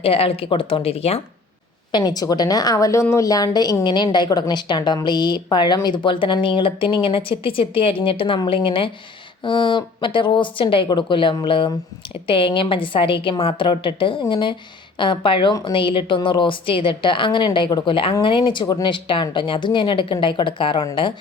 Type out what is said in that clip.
ഇളക്കി കൊടുത്തോണ്ടിരിക്കാം. ഇപ്പം നിച്ചുക്കുട്ടന് അവലൊന്നും ഇല്ലാണ്ട് ഇങ്ങനെ ഉണ്ടാക്കി കൊടുക്കണ ഇഷ്ടമാണ്. നമ്മൾ ഈ പഴം ഇതുപോലെ തന്നെ നീളത്തിന് ഇങ്ങനെ ചെത്തി ചെത്തി അരിഞ്ഞിട്ട് നമ്മളിങ്ങനെ മറ്റേ റോസ്റ്റ് ഉണ്ടാക്കി കൊടുക്കുമല്ലോ നമ്മൾ, തേങ്ങയും പഞ്ചസാരയൊക്കെ മാത്രം ഇട്ടിട്ട് ഇങ്ങനെ പഴവും നെയ്യിലിട്ടൊന്ന് റോസ്റ്റ് ചെയ്തിട്ട് അങ്ങനെ ഉണ്ടാക്കി കൊടുക്കുമല്ലോ. അങ്ങനെ നിച്ചുക്കുട്ടന് ഇഷ്ടമാണ് കേട്ടോ. അതും ഞാൻ ഇടയ്ക്ക് ഉണ്ടാക്കി കൊടുക്കാറുണ്ട്.